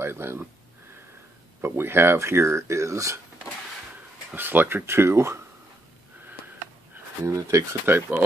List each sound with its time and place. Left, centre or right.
0.0 s speech: right
1.6 s speech: right
4.4 s speech: right
7.2 s speech: right
7.8 s speech: right